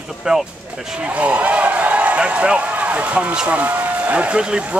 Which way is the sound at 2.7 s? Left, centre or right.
Right.